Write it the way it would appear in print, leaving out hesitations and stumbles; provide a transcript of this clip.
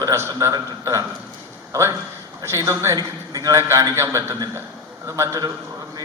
ഒരു assistant director ഇട്ടതാണ്. അപ്പം പക്ഷെ ഇതൊന്നും എനിക്ക് നിങ്ങളെ കാണിക്കാൻ പറ്റുന്നില്ല. അത് മറ്റൊരു.